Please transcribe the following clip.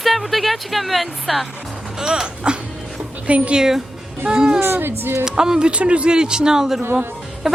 Burada gerçekten mühendis ha. Thank you. Yumuşacık. Ama bütün rüzgarı içine alır bu. Ya.